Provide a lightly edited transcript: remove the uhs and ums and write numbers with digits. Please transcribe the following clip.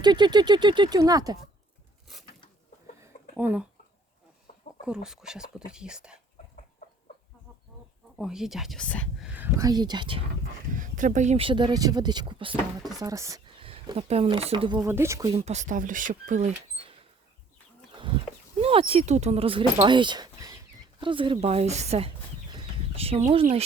Тю-тю-тю-тю-тю-тю, нате. Оно. Кукурузку зараз будуть їсти. О, їдять все. Хай їдять. Треба їм ще, до речі, водичку поставити. Зараз, напевно, сюди водичку їм поставлю, щоб пили. Ну, а ці тут вон розгрібають. Розгрібають все, що можна і